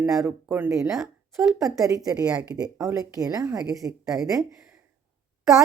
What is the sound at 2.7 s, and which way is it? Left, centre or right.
A woman's voice, right.